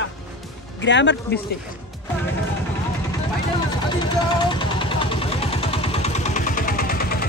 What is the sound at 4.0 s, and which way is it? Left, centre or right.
Vehicle, centre.